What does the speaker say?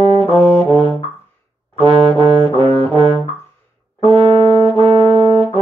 (no speech)